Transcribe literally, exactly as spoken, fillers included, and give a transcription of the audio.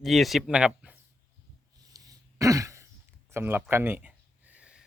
ยี่สิบ นะครับ สำหรับคันนี้